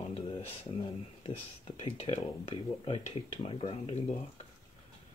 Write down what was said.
Onto this, and then the pigtail will be what I take to my grounding block.